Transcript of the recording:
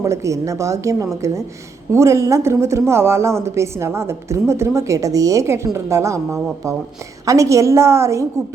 நம்மளுக்கு என்ன பாக்கியம் நமக்குன்னு ஊரெல்லாம் திரும்ப திரும்ப அவாலாம் வந்து பேசினாலும் அதை திரும்ப திரும்ப கேட்டதையே கேட்டுட்டு இருந்தாலும் அம்மாவும் அப்பாவும். அன்றைக்கி எல்லாரையும் கூப்பிட்டு.